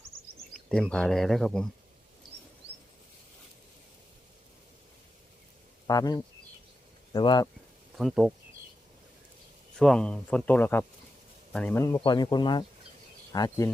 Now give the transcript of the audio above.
เต็มผาแดเลยครับผม ปลามัน แต่ว่าฝนตก ช่วงฝนตกแล้วครับ อันนี้มันไม่ค่อยมีคนมา หากิน